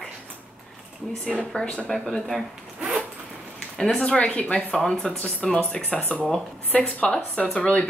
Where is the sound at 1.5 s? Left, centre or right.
Centre.